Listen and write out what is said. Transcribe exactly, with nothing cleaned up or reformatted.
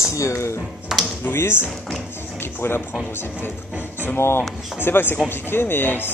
Aussi euh, Louise, qui pourrait l'apprendre aussi peut-être. Seulement, c'est pas que c'est compliqué, mais.